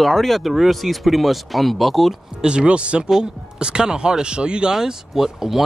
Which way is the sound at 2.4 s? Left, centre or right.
Right.